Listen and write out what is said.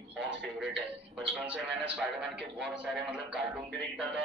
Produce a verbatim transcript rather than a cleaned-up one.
बहुत फेवरेट है। बचपन से मैंने स्पाइडरमैन के बहुत सारे मतलब कार्टून भी देखता था।